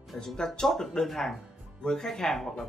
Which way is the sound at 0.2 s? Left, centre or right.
Centre.